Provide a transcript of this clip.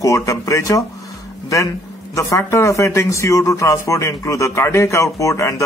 Core temperature. Then the factor affecting CO2 transport include the cardiac output and the